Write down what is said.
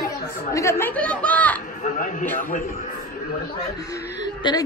Look at Michael Lamba! Tara.